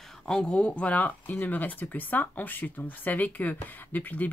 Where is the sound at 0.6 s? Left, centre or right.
Left.